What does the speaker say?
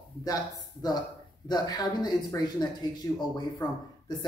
That's the having the inspiration that takes you away from the